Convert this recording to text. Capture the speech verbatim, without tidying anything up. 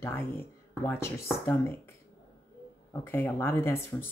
Diet. Watch your stomach. Okay, a lot of that's from